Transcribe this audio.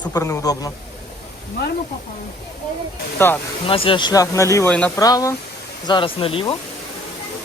Супер неудобно. Так, у нас є шлях наліво і направо. Зараз наліво.